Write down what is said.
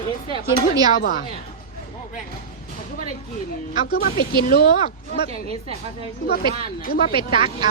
กินผู้เดียวบ่ คือไม่ได้กิน เอาคือว่าไปกินลูก แกงเห็ดแซ่บ คือว่าไปตักเอา